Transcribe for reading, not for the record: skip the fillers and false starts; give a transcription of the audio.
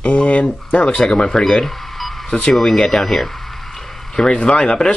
And that looks like it went pretty good. So let's see what we can get down here. You can raise the volume up. It is